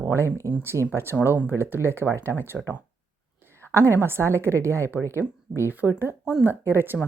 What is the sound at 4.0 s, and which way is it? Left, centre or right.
Speech, right.